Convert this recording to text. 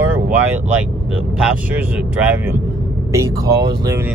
Why, like, the pastors are driving big cars, living in